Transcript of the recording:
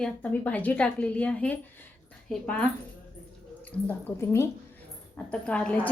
आता मी भाजी टाकलेली आहे. हे पहा, दाखवते मी आता कारल्याची.